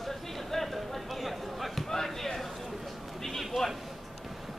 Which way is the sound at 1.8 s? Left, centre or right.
Centre.